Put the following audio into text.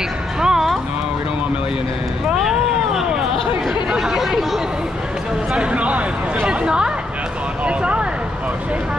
No. No, we don't want Melody in it. No. Kidding, kidding, kidding. It's not even on. Is it on? It's not? Yeah, it's on. It's on. Oh, shit.